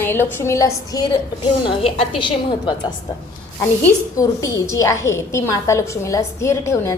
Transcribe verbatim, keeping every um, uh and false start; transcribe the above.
लक्ष्मीला स्थिर ठेवणं हे अतिशय महत्त्वाचं असतं आणि ही तुरटी जी आहे ती माता लक्ष्मीला स्थिर ठेवण्याचं.